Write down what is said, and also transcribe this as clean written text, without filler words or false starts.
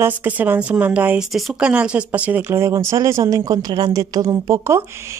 Que se van sumando a este su canal, su espacio de Claudia González, donde encontrarán de todo un poco.